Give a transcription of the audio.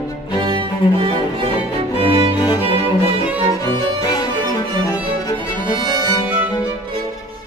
(no speech)